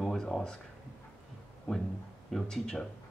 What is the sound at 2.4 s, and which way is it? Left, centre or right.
Speech, centre.